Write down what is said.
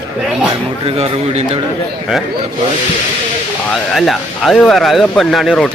മരമൂട്ടർ വീടിന്റെ അവിടെ. അല്ല, അത് വേറെ, അത് പൊന്നാനി റോട്ടിൽ.